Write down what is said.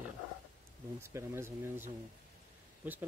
Vamos esperar mais ou menos um... Vou esperar.